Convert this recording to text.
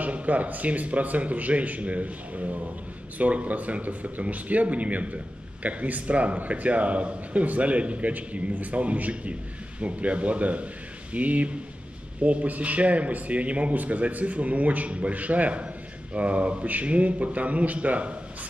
Карт 70% женщины, 40% это мужские абонементы. Как ни странно, хотя в зале одни качки, мы в основном мужики, ну, преобладают. И по посещаемости я не могу сказать цифру, но очень большая. Почему? Потому что